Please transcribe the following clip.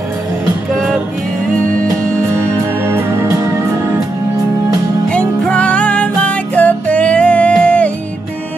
Think of you and cry like a baby.